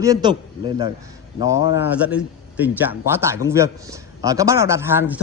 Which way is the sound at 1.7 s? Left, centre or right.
Centre.